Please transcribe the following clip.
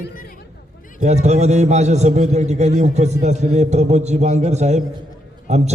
त्याचप्रमाणे माझ्या सभेत या ठिकाणी उपस्थित असलेले प्रमोदजी बांगर साहेब, आमच्या.